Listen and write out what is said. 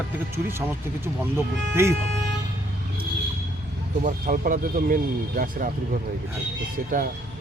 থেকে চুরি সমস্ত কিছু বন্ধ করতেই হবে। তোমার খালপাড়াতে তো মেন ড্রাগসের আতুরঘর হয়ে গেছে, তো সেটা।